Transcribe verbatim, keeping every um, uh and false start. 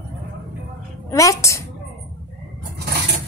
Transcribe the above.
Wet.